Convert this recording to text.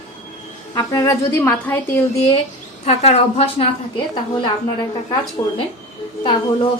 আপনারা যদি মাথায় তেল দিয়ে থাকার অভ্যাস না থাকে তাহলে আপনারা একটা কাজ করবেন, তা হলো